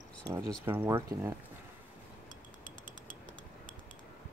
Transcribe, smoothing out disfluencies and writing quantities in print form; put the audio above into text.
So I've just been working it.